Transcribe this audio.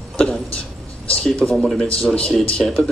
Bedankt. Schepen van Monumentenzorg Greet Gijpen.